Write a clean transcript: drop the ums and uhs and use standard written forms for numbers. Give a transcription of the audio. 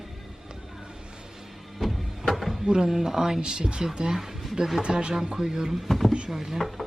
Buranın da aynı şekilde. Burada deterjan koyuyorum. Şöyle.